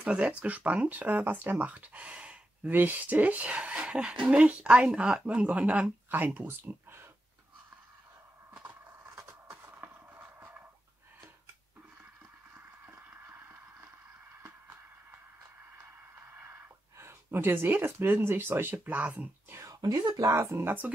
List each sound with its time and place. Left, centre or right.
0.0 s speech: centre
9.1 s a sound: right
12.8 s a sound: right
16.3 s speech: right
19.7 s speech: right
20.3 s speech: right